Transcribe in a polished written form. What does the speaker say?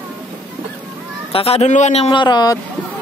Kakak duluan yang melorot.